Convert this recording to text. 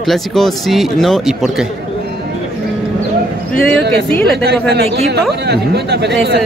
Clásico, sí, no y por qué. Yo digo que sí, le tengo fe a mi equipo. Eso.